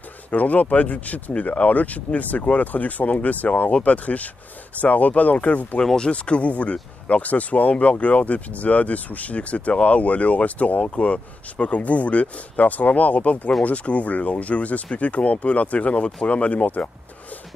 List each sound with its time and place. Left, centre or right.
0.3 s speech: left
5.9 s speech: left
7.7 s speech: left